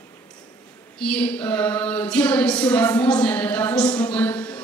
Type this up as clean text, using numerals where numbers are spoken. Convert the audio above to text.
И делали все возможное для того, чтобы